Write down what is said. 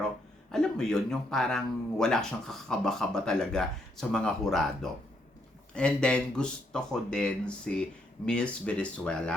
Alam mo yun, yung parang wala siyang kakaba-kaba talaga sa mga hurado. And then, gusto ko din si Miss Venezuela.